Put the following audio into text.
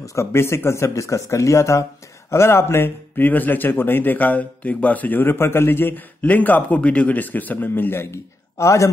उसका basic concept discuss कर लिया था। अगर आपने प्रीवियस लेक्चर को नहीं देखा है तो एक बार उसे जरूर रेफर कर लीजिए, लिंक आपको वीडियो के डिस्क्रिप्शन में मिल जाएगी। आज हम